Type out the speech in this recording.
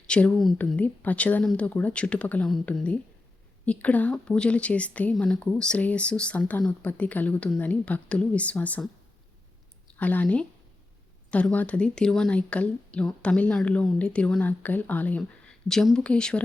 చెరువు ఉంటుంది. పచ్చదనంతో కూడా చుట్టుపక్కల ఉంటుంది. ఇక్కడ పూజలు చేస్తే మనకు శ్రేయస్సు, సంతానోత్పత్తి కలుగుతుందని భక్తులు విశ్వాసం. అలానే తరువాతది తిరువనైక్కల్లో, తమిళనాడులో ఉండే తిరువనైక్కల్ ఆలయం. జంబుకేశ్వర.